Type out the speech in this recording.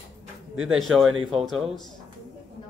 Did they show any photos?